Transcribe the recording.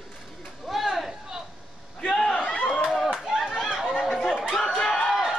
야! 그렇지!